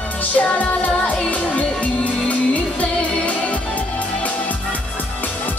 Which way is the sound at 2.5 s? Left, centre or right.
Left.